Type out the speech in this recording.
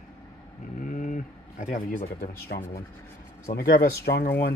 I think I have to use like a different stronger one. So let me grab a stronger one.